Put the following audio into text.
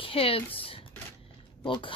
Kids will